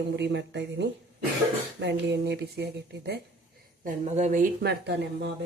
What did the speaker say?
ಮುರಿ ಮಾಡ್ತಾಯಿದ್ದೀನಿ. ಬಾಣಲಿ ಎಣ್ಣೆ ಬಿಸಿಯಾಗಿಟ್ಟಿದ್ದೆ. ನನ್ನ ಮಗ ವೆಯ್ಟ್ ಮಾಡ್ತಾನೆ, ಅಮ್ಮ.